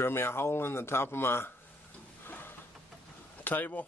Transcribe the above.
Drill me a hole in the top of my table.